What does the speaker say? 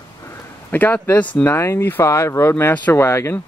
I got this 95 Roadmaster wagon.